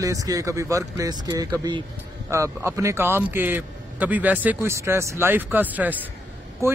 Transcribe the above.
Place के, कभी work place के, कभी अपने काम के, कभी वैसे कोई स्ट्रेस, लाइफ का स्ट्रेस, कोई।